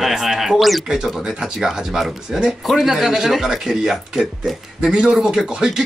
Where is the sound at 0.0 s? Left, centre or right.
Centre.